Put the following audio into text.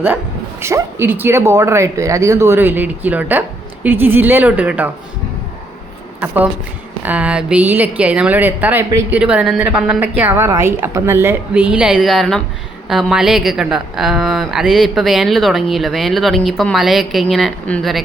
പക്ഷെ ഇടുക്കിയുടെ ബോർഡറായിട്ട് വരും, അധികം ദൂരമില്ല ഇടുക്കിയിലോട്ട്, ഇടുക്കി ജില്ലയിലോട്ട് കേട്ടോ. അപ്പം വെയിലൊക്കെ ആയി. നമ്മളിവിടെ എത്താറായപ്പോഴേക്കും ഒരു 11:30 12 ആവാറായി. അപ്പം നല്ല വെയിലായത് കാരണം മലയൊക്കെ കണ്ടോ, അതായത് ഇപ്പോൾ വേനൽ തുടങ്ങിയല്ലോ. വേനൽ തുടങ്ങിയപ്പം മലയൊക്കെ ഇങ്ങനെ എന്താ പറയുക.